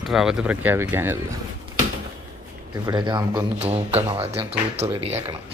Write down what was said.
അവധി പ്രഖ്യാപിക്കാഞ്ഞത്. ഇവിടെയൊക്കെ നമുക്കൊന്ന് തൂക്കണം, ആദ്യം തൂത്ത് റെഡിയാക്കണം.